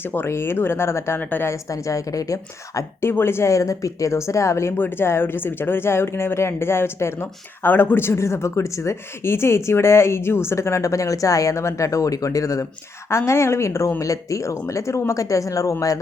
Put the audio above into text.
കുറേ ദൂരം നടന്നിട്ടാണ് കേട്ടോ രാജസ്ഥാനി ചായക്കട കിട്ടിയത്. അടിപൊളി ചായയായിരുന്നു. പിറ്റേ ദിവസം രാവിലെയും പോയിട്ട് ചായ കുടിച്ചു. സിബിച്ചേട്ടൻ ഒരു ചായ കുടിക്കണ ഇവർ രണ്ട് ചായ വെച്ചിട്ടായിരുന്നു അവിടെ കുടിച്ചുകൊണ്ടിരുന്നപ്പോൾ കുടിച്ചത്. ഈ ചേച്ചി ഇവിടെ ഈ ജ്യൂസ് എടുക്കണ കണ്ടപ്പോൾ ഞങ്ങൾ ചായ എന്ന് പറഞ്ഞിട്ടാട്ടോ ഓടിക്കൊണ്ടിരുന്നത്. അങ്ങനെ ഞങ്ങൾ വീണ്ടും റൂമിലെത്തി. റൂമൊക്കെ അത്യാവശ്യമുള്ള റൂമായിരുന്നു.